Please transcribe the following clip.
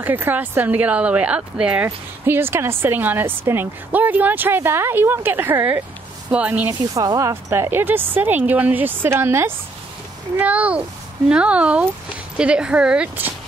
Across them to get all the way up there. He's just kind of sitting on it, spinning. Laura, do you want to try that? You won't get hurt. Well, I mean, if you fall off, but you're just sitting. Do you want to just sit on this? No. No. Did it hurt?